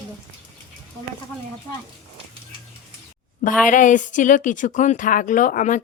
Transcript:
ভাইরা এসছিল, কিছুক্ষণ থাকলো, আমাকে।